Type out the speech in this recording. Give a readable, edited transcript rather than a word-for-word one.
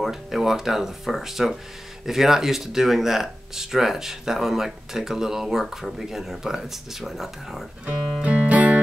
It walks down to the first. So if you're not used to doing that stretch, that one might take a little work for a beginner, but it's really not that hard.